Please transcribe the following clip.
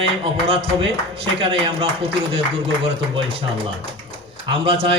অপরাধ হবে সেখানেই আমরা প্রতিরোধের দুর্গ গড়ে তুলব ইনশাআল্লাহ। আমরা চাই।